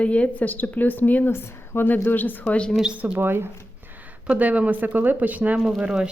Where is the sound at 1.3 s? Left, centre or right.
Left.